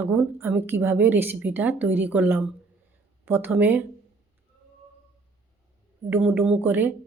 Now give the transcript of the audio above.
এখন আমি কিভাবে রেসিপিটা তৈরি করলাম। প্রথমে ডুমু ডুমু করে।